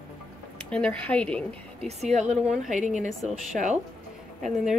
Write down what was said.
And they're hiding. Do you see that little one hiding in his little shell? And then there's